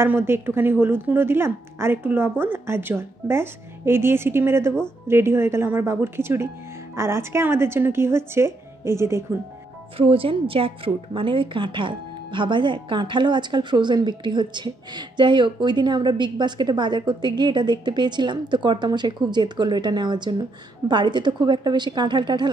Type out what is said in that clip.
তার মধ্যে একটুখানি হলুদ গুঁড়ো দিলাম, আর একটু লবণ আর জল, ব্যাস এই দিয়ে সিটি মেরে দেবো, রেডি হয়ে গেল আমার বাবুর খিচুড়ি। আর আজকে আমাদের জন্য কি হচ্ছে, এই যে দেখুন ফ্রোজেন জ্যাকফ্রুট, মানে ওই কাঁঠাল। ভাবা যায় কাঁঠালও আজকাল ফ্রোজেন বিক্রি হচ্ছে। যাই হোক, ওই দিনে আমরা বিগ বাস্কেটে বাজার করতে গিয়ে এটা দেখতে পেয়েছিলাম, তো কর্তামশাই খুব জেদ করলো এটা নেওয়ার জন্য। বাড়িতে তো খুব একটা বেশি কাঁঠাল টাঠাল।